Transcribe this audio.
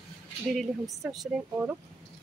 ديري لهم 26 اورو.